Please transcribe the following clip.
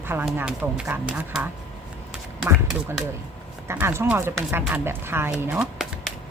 พลังงานตรงกันนะคะ มาดูกันเลย การอ่านช่องเราจะเป็นการอ่านแบบไทยเนาะ